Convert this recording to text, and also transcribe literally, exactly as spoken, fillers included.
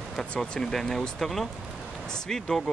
Kad se oceni da je neustavno, svi dogovori